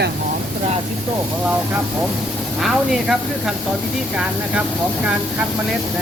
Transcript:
หอมตราซิโต้ของเราครับผมเอานี่ครับคือขั้นตอนวิธีการนะครับของการคัดเมล็ดนะ